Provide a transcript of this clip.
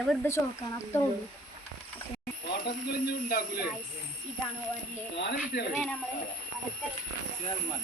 വെറുതെ ഷോക്കാണ്, അത്രേ ഉള്ളൂ. ഇതാണ് ഒരല്. നമ്മള്.